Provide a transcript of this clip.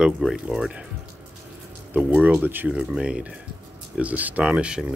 So great, Lord. The world that you have made is astonishingly.